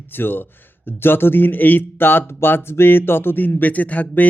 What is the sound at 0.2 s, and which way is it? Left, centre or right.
Speech, left.